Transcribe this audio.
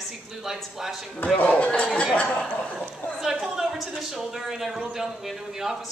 See blue lights flashing behind me. So I pulled over to the shoulder and I rolled down the window, and the officer